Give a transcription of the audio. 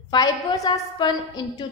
Fibers are spun into